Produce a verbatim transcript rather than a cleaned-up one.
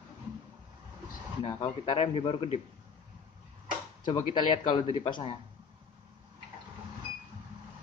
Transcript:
Nah, kalau kita rem dia baru kedip. Coba kita lihat kalau udah dipasang ya.